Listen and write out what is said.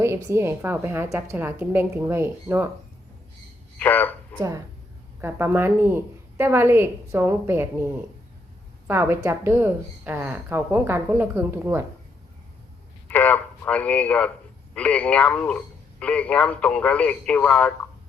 FC ให้ฟ้าวไปหาจับฉลากกินแบ่งทิ้งไว้เนาะ ครับ จ้ะก็ประมาณนี้ แต่ว่าเลข28นี่ฟ้าวไปจับเด้อเข้าโครงการคนละครึ่งทุกงวด ครับ อันนี้ก็เลขงามเลขงามตรงกับเลขที่ว่า